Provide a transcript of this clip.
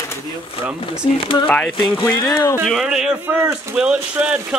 Video from the skate park? I think we do. You heard it here first. Will it shred?